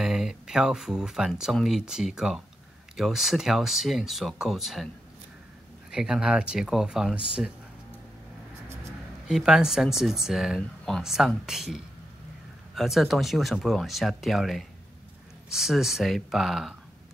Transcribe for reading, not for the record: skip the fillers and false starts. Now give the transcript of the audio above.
漂浮反重力机构由四条线所构成，可以看它的结构方式。一般绳子只能往上提，而这东西为什么不会往下掉嘞？是谁把？